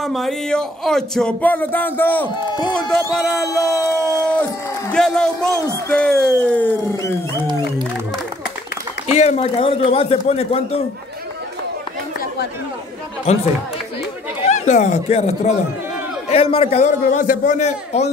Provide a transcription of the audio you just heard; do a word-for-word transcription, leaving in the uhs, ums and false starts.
Amarillo ocho. Por lo tanto, punto para los Yellow Monsters. Y el marcador global se pone ¿cuánto? once a cuatro. once. Ah, qué arrastrada. El marcador global se pone once.